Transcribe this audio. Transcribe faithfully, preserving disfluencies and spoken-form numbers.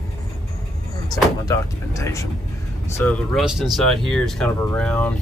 That's all my documentation. So the rust inside here is kind of around.